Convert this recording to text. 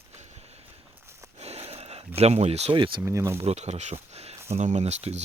Для моєї сої це мені наоборот хорошо. Вона в мене стоїть.